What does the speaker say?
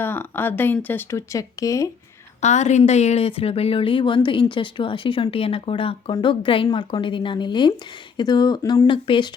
ಅರ್ಧ ಇಂಚಷ್ಟು ಚಕ್ಕೆ, 6ರಿಂದ 7 ಹೆಸರು ಬೆಳ್ಳುಳ್ಳಿ, 1 ಇಂಚಷ್ಟು ಹಸಿ ಶುಂಠಿಯನ್ನು ಕೂಡ ಹಾಕ್ಕೊಂಡು ಗ್ರೈಂಡ್ ಮಾಡ್ಕೊಂಡಿದ್ದೀನಿ ನಾನಿಲ್ಲಿ. ಇದು ನುಣ್ಣಗೆ ಪೇಸ್ಟ್.